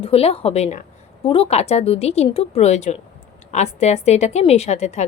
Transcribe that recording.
হলে হবে না, পুরো কাঁচা দুধই কিন্তু প্রয়োজন। আস্তে আস্তে এটাকে মেশাতে থাকবে।